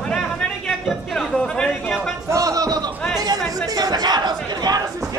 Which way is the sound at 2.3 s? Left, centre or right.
Right.